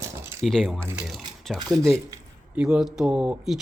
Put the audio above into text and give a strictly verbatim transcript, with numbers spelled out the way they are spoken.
일회용 안 돼요. 자, 근데 이것도.